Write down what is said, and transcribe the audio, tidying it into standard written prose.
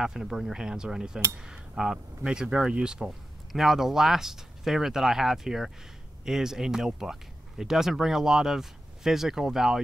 Having to burn your hands or anything. Makes it very useful. Now, the last favorite that I have here is a notebook. It doesn't bring a lot of physical value.